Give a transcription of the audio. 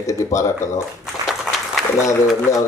தட்டி பாராட்டணும். ஏன்னா அது வந்து அவர்.